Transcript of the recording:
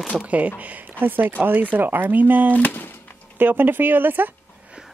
It's okay. It has like all these little army men. They opened it for you, Alyssa?